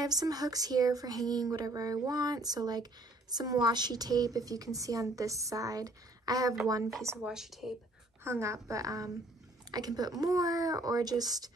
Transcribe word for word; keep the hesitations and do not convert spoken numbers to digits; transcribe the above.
I have some hooks here for hanging whatever I want, so like some washi tape, if you can see on this side. I have one piece of washi tape hung up, but um, I can put more or just